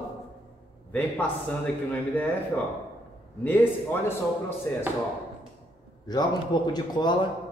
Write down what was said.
Vem passando aqui no MDF, ó. Nesse, olha só o processo, ó. Joga um pouco de cola.